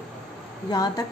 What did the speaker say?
यहाँ तक।